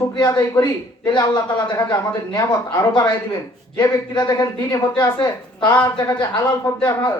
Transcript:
শুকরিয়া আদায় করি, তাহলে আল্লাহ তাআলা দেখা যায় আমাদের নিয়ামত আরো বাড়াই দিবেন। যে ব্যক্তিরা দেখেন দিনে পথে আছে, তার দেখা যায় হালাল পথে।